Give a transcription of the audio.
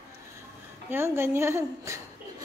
Yan, ganyan.